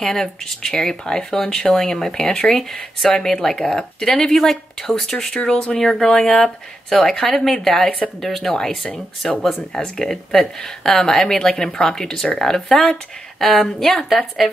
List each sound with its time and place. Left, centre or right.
0.0 s a woman's voice: centre